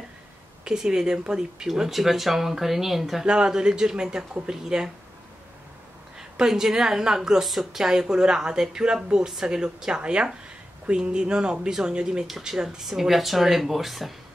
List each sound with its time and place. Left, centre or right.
0.7 s speech: centre
1.7 s speech: centre
3.3 s speech: right
6.1 s a woman's voice: centre
7.4 s speech: centre
7.8 s speech: centre
12.3 s speech: centre